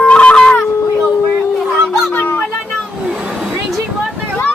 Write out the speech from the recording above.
Uy, over. Haba man pala ng raging water.